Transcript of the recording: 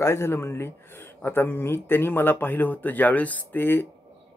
काय झालं म्हणली, आता मी त्यांनी मला पाहिलं होतं ज्यावेळेस ते.